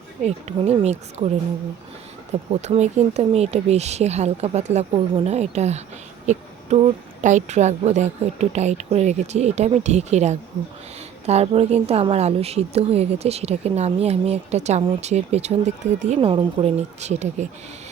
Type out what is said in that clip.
একটুখানি মিক্স করে নেব। তা প্রথমে কিন্তু আমি এটা বেশি হালকা পাতলা করব না, এটা একটু টাইট রাখবো। দেখো একটু টাইট করে রেখেছি, এটা আমি ঢেকে রাখবো। তারপরে কিন্তু আমার আলু সিদ্ধ হয়ে গেছে, সেটাকে নামিয়ে আমি একটা চামচের পেছন দিক থেকে দিয়ে নরম করে নিচ্ছি এটাকে।